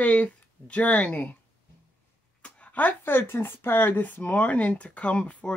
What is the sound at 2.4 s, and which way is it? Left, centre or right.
Speech, centre.